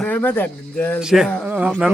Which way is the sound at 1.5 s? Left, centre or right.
Right.